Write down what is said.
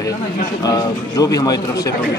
जो भी हमारी तरफ से।